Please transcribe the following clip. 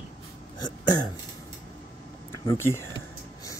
Mookie.